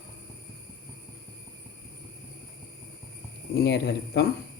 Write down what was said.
ഇനി ഒരല്പം.